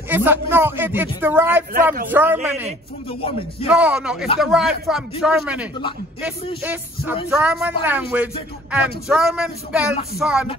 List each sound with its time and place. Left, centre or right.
0.1 s a man's voice: centre
3.1 s a man's voice: left
3.6 s a man's voice: centre